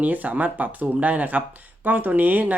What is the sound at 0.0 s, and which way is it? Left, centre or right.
Speech, right.